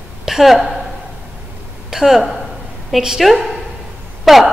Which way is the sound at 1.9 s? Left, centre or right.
Centre.